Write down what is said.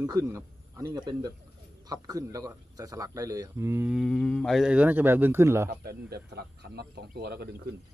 ขึ้นครับ อันนี้ก็เป็นแบบพับขึ้นแล้วก็ใส่สลักได้เลยครับ ไอตัวนั้นจะแบบดึงขึ้นเหรอ ครับแต่เป็นแบบสลักขันน็อตสองตัวแล้วก็ดึงขึ้น